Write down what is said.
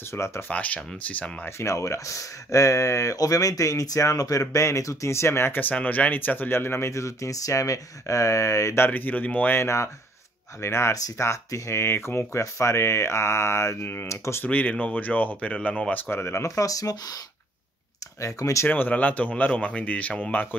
Sull'altra fascia, non si sa mai fino ad ora. Ovviamente inizieranno per bene tutti insieme, anche se hanno già iniziato gli allenamenti tutti insieme, dal ritiro di Moena, allenarsi, tattiche, comunque a costruire il nuovo gioco per la nuova squadra dell'anno prossimo. Cominceremo tra l'altro con la Roma, quindi diciamo un banco.